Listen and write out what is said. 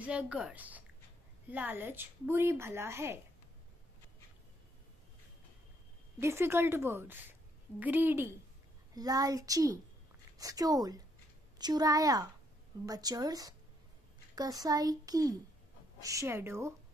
A curse. लालच बुरी भला है। Difficult words. Greedy, लालची। स्टोल, चुराया। बचर्स, कसाई की। शेडो।